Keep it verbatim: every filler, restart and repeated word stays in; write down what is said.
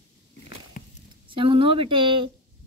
सेमू no बेटे।